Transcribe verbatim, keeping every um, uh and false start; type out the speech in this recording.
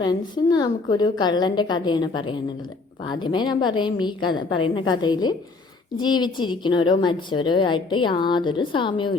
Friends, ഇന്ന് നമുക്കൊരു കള്ളന്റെ കഥയാണ് പറയാനുള്ളത്. അപ്പോൾ ആദ്യമേ ഞാൻ പറയും, ഈ കഥ പറയുന്ന കഥയിൽ ജീവിച്ചിരിക്കുന്നവരോ മരിച്ചവരോ ആയിട്ട് യാതൊരു സാമ്യവും.